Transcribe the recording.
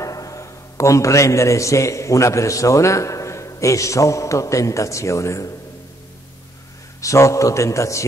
Comprendere se una persona è sotto tentazione. Sotto tentazione.